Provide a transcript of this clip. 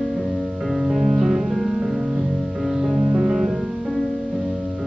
(no speech)